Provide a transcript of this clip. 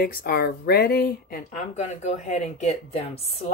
Eggs are ready, and I'm going to go ahead and get them sliced.